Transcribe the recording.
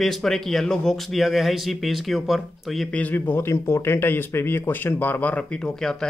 Page पर एक yellow box दिया गया है इसी पेज के ऊपर, तो ये पेज भी बहुत इंपॉर्टेंट है, इस पे भी ये क्वेश्चन बार बार रिपीट होके आता है।